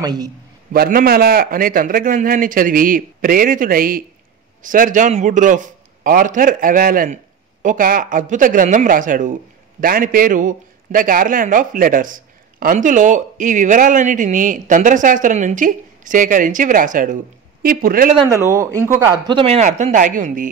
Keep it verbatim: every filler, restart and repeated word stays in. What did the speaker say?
మయి. వర్ణమాల అనే తంత్రగ్రంథాన్ని చదివి ప్రేరితుడై Sir John Woodroffe Arthur Avalon ఒక అద్భుత గ్రంథం రాశాడు. దాని పేరు the garland of letters. అందులో ఈ వివరాలన్నిటినీ తంత్రశాస్త్రం నుంచి సేకరించి వ్రాశాడు. ఈ పుర్రెల దండలో ఇంకొక అద్భుతమైన అర్థం దాగి ఉంది.